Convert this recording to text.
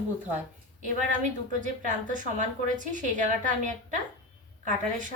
মজবুত হয়। এবার আমি দুটো যে প্রান্ত সমান করেছি সেই জায়গাটা আমি একটা কাটারের।